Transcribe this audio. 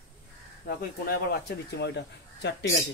দেখো এই কোনায় আবার বাচ্চা দিচ্ছে মাদিটা, চারটে গেছে।